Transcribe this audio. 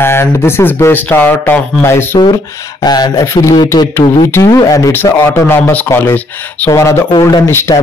And this is based out of Mysore and affiliated to VTU, and it's an autonomous college. So one of the old and established.